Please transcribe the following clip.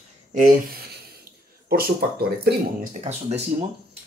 Por sus factores primos. En este caso decimos